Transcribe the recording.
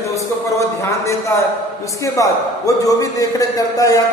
उसके ऊपर वो ध्यान देता है। उसके बाद वो जो भी देख रेख करता है या।